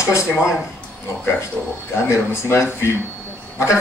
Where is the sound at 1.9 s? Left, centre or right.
Left.